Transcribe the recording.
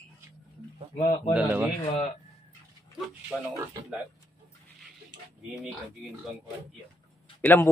Dalawa. Ilang